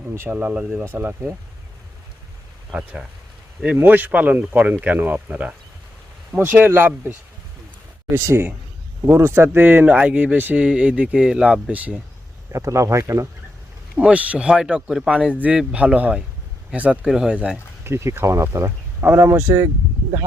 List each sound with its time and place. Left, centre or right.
0.3 s speech: centre
2.7 s speech: centre
3.8 s speech: right
5.3 s speech: centre
6.4 s speech: right; by 11.7 s centre
12.5 s speech: right
13.9 s speech: centre
17.8 s speech: right